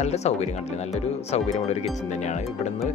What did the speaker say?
നല്ല സൗകര്യം കണ്ടില്ലേ, നല്ലൊരു സൗകര്യമുള്ളൊരു കിച്ചൺ തന്നെയാണ്. ഇവിടുന്ന്.